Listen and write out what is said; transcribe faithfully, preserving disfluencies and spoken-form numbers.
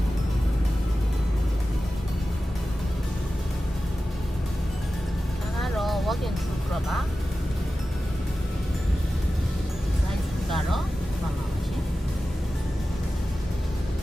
ဒါကတော့ walk in through group ပါ။ Drive through ကတော့ပါမှာပါရှင်။